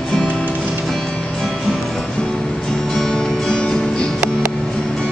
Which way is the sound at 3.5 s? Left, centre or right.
Centre.